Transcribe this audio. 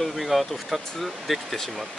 海側と2つできてしまっ